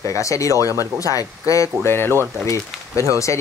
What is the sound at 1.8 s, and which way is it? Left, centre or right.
Speech, left.